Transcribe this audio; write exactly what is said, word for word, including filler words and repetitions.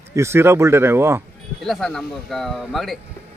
ಇವು ಸಿರಾ ಬುಲ್ಡೇನಾ ಇವು? ಇಲ್ಲ ಸರ್, ನಮ್ಮ ಗ- ಮಾಗಡಿ.